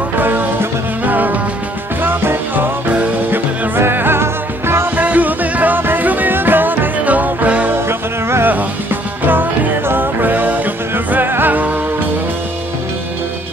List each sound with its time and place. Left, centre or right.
0.2 s music: right
4.9 s music: right
8.3 s music: right